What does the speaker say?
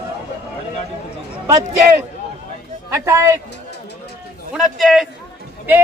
25, 28, 29।